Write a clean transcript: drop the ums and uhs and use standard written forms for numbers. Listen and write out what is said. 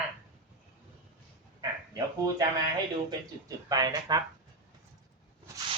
อ่ะเดี๋ยวครูจะมาให้ดูเป็นจุดๆไปนะครับ